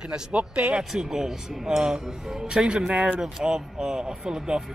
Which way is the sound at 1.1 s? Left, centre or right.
Centre.